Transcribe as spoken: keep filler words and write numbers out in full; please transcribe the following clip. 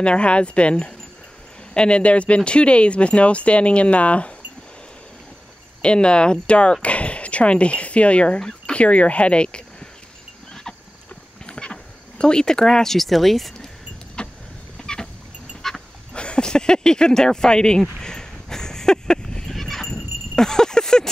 There has been. And then there's been two days with no standing in the in the dark trying to feel your cure your headache. Go eat the grass, you sillies. Even they're fighting. Listen